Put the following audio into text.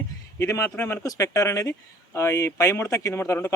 ఇది మాత్రమే మనకు స్పెక్టర్ అనేది ఈ పై ముడత కింద ముడత రెండు.